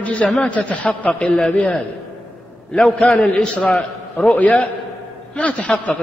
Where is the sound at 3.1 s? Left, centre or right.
Left.